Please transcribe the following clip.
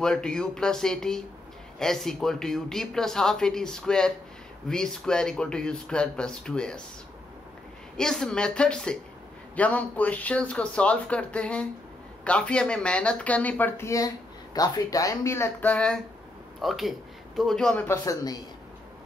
Equal to u plus at, s equal to ut plus half at square, v square equal to u square plus 2as। इस method से जब हम questions को solve करते हैं, काफ़ी हमें मेहनत करनी पड़ती है, काफ़ी टाइम भी लगता है, ओके, तो जो हमें पसंद नहीं है।